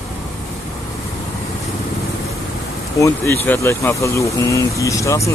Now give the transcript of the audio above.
Und ich werde gleich mal versuchen, die Straßen.